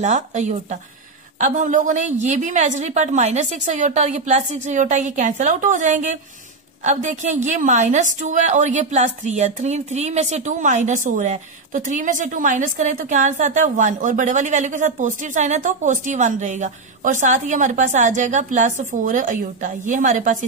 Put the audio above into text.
वाला अयोटा। अब हम लोगों ने ये भी imaginary part -6 iota और ये +6 अयोटा, ये कैंसिल आउट हो जाएंगे। अब देखें ये -2 है और ये +3 है, 3 में से 2 माइनस हो रहा है, तो 3 में से 2 माइनस करें तो क्या आंसर आता है 1, और बड़े वाली वैल्यू के साथ पॉजिटिव साइन है तो पॉजिटिव 1 रहेगा, और साथ ही हमारे पास आ जाएगा +4 अयोटा। ये हमारे पास।